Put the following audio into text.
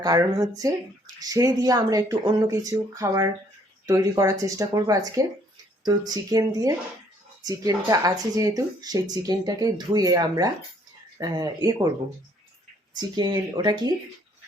কারণ হচ্ছে সেই দিয়ে আমরা একটু অন্য কিছু খাবার তৈরি করার চেষ্টা করব আজকে। তো চিকেন দিয়ে, চিকেনটা আছে যেহেতু, সেই চিকেনটাকে ধুয়ে আমরা করব। চিকেন ওটা কি?